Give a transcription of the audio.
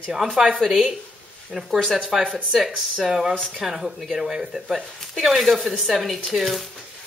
I'm 5'8", and of course that's 5'6", so I was kind of hoping to get away with it. But I think I'm going to go for the 72.